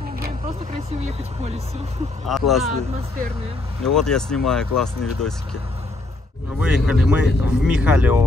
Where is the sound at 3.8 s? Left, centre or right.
Centre.